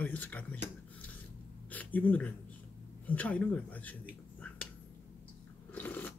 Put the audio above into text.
있어 깔끔해집니다. 이분들은 홍차 이런 걸 많이 드시는데.